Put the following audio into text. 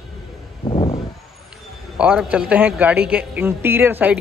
और अब चलते हैं गाड़ी के इंटीरियर साइड।